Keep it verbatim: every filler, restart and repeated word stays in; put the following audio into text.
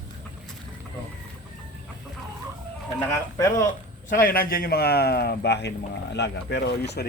Oh. Naka, pero sa ngayon, nandiyan yung mga bahay ng mga alaga. Pero usually,